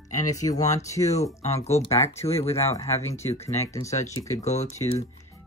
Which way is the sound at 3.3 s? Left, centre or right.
Left.